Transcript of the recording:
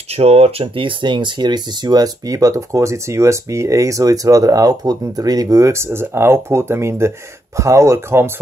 Charge and these things. Here is this USB, but of course it's a USB-A, so it's rather output and it really works as output. I mean, the power comes